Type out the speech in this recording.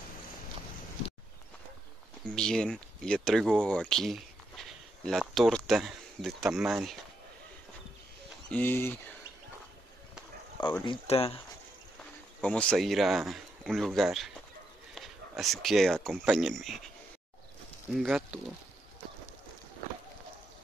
Bien, ya traigo aquí la torta de tamal. Y ahorita vamos a ir a un lugar, así que acompáñenme. Un gato.